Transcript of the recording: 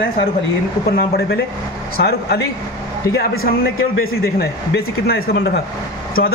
है शाहरुख अली, ऊपर नाम पड़े पहले शाहरुख अली, ठीक है। अब इस हमने केवल बेसिक देखना है, बेसिक कितना है इसका बन रखा, 14।